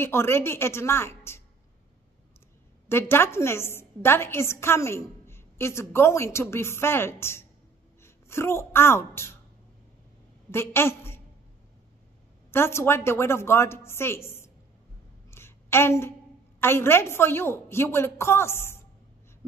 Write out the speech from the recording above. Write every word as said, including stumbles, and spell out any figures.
Already at night. The darkness that is coming is going to be felt throughout the earth. That's what the word of God says. And I read for you, he will cause.